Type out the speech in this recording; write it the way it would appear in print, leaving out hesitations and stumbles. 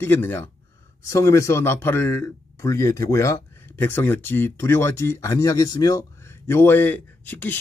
뛰겠느냐. 성읍에서 나팔을 불게 되고야 백성이 어찌 두려워하지 아니하겠으며 여호와의